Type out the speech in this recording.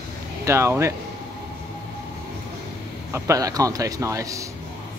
Down it. I bet that can't taste nice.